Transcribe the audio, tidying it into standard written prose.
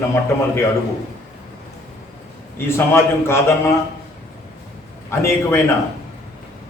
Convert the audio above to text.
మొట్టమొదటి అడుగు. ఈ సమాజం కాదన్నా అనేకమైన.